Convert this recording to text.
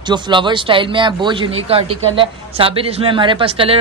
जो flower style में है, बहुत यूनिक आर्टिकल है। साबिर, इसमें हमारे पास कलर।